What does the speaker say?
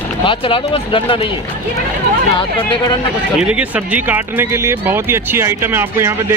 हाथ चला दो बस, डरना नहीं है ना, हाथ कटने का डरना कुछ। ये देखिए सब्जी काटने के लिए बहुत ही अच्छी आइटम है आपको यहाँ पे।